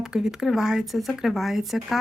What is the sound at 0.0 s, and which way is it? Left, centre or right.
Speech, centre.